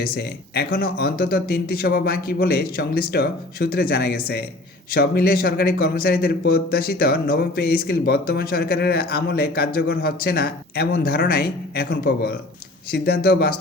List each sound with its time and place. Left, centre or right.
0.0 s speech: left